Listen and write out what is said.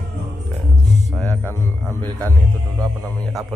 Oke, saya akan ambilkan itu dulu, apa namanya, kabel.